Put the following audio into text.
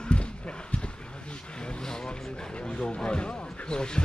We go, bro.